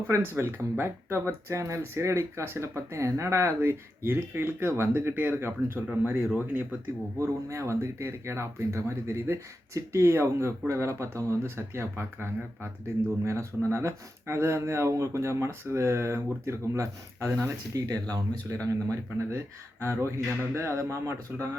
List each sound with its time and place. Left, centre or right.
0.2 s speech: right
7.2 s speech: right
13.7 s speech: right
18.1 s speech: right
18.5 s speech: right